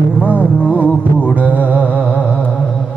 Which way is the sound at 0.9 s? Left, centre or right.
Left.